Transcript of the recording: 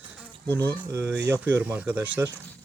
Bunu yapıyorum arkadaşlar.